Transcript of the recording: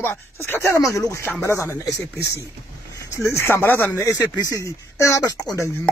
Ngoba sesikhathele manje lokuhlambalazana ne-SABC, sihlambalazana ne-SABC engabe siqonda nje.